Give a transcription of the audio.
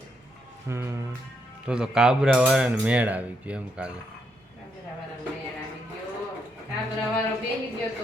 તો કાબરા વાળાને મેળ આવી ગયો એમ કાલે. કાબરા વાળા મેળ આવી ગયો. કાબરા વાળો બેસી ગયો.